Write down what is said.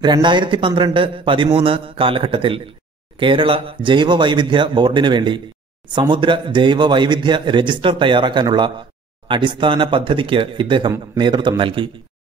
2012-13 കാലഘട്ടത്തിൽ കേരള ജൈവ വൈവിധ്യ ബോർഡിനു വേണ്ടി സമുദ്ര ജൈവ വൈവിധ്യ രജിസ്റ്റർ തയ്യാറാക്കാനുള്ള അടിസ്ഥാന പദ്ധതിക്ക് ഇദ്ദേഹം നേതൃത്വം നൽകി.